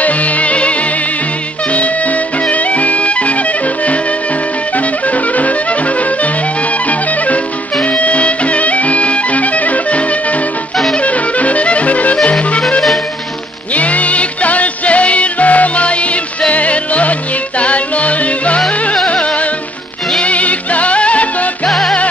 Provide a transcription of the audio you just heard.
Νύχτα σε ήλο μα υψηλό, νύχτα λόγο, νύχτα το.